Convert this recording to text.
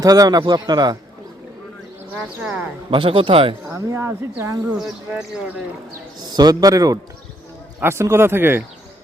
কোথায় যাবেন আপু আপনারা? বাসা কোথায়? আমি আছি ট্যাং রোড। সৈয়দবাড়ি রোড। আসছেন কোথা থেকে?